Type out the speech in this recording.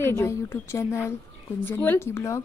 My YouTube channel Gunjan Vicky blog.